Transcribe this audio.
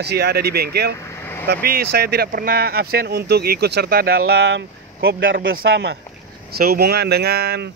Masih ada di bengkel, tapi saya tidak pernah absen untuk ikut serta dalam kopdar bersama sehubungan dengan